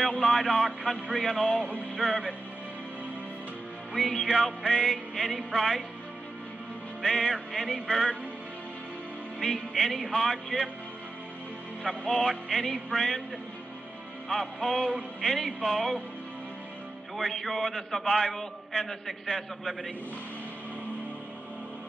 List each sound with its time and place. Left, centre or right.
0.2 s a man's voice: centre
1.5 s music: left
2.0 s music: centre
3.9 s a man's voice: centre
4.5 s music: left
5.6 s a man's voice: centre
7.0 s a man's voice: centre
9.4 s a man's voice: centre
11.8 s a man's voice: centre
14.3 s a man's voice: centre
17.2 s a man's voice: centre